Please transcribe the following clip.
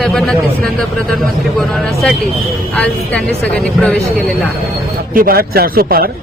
साहेबांना तिसऱ्यांदा प्रधानमंत्री बनवण्यासाठी आज त्यांनी सगळ्यांनी प्रवेश केलेला आहे. की बार 400 पार.